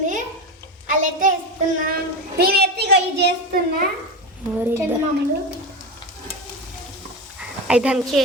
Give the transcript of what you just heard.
వాళ్ళైతే ఇస్తున్నా, నేనైతే ఇగో ఇది చేస్తున్నా. చందమామలు. అయితే.